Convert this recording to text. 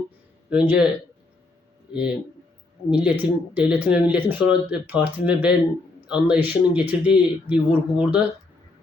Önce milletim, devletim ve milletim, sonra partim ve ben anlayışının getirdiği bir vurgu burada.